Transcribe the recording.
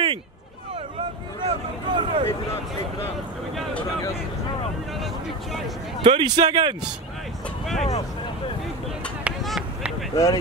30 seconds. 30.